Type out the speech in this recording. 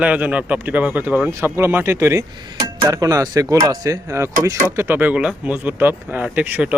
লাগার জন্য টবটি ব্যবহার করতে পারবেন। সবগুলো মাটির তৈরি, চারকোনা আছে, গোল আছে, খুবই শক্ত টব এগুলো, মজবুত টব, টেকসই টব।